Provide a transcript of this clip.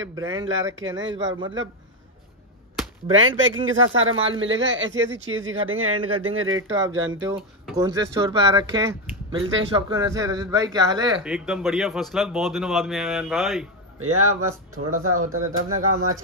Brand ला रखे हैं ना इस बार, मतलब ब्रांड पैकिंग के साथ सारा माल मिलेगा। ऐसी ऐसी चीज दिखा देंगे, एंड कर देंगे। रेट तो आप जानते हो कौन से स्टोर पर आ रखे हैं। मिलते हैं शॉप के ओनर से। रजत भाई क्या हाल है? एकदम बढ़िया, फर्स्ट क्लास। बहुत दिनों बाद में आए हैं भाई। भैया बस थोड़ा सा होता रहता है अपना काम। आज।